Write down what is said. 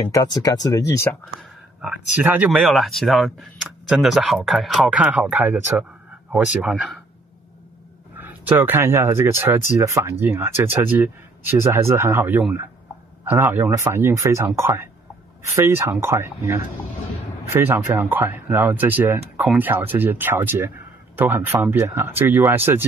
嘎吱嘎吱的异响啊，其他就没有了，其他真的是好开、好看、好开的车，我喜欢。最后看一下它这个车机的反应啊，这个车机其实还是很好用的，很好用的，反应非常快，非常快，你看，非常非常快。然后这些空调这些调节都很方便啊，这个 UI 设计。